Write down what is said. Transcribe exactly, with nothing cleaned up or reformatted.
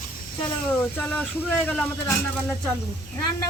চলো চলো, শুরু হয়ে গেল আমাদের রান্না বান্না চালু। রান্না।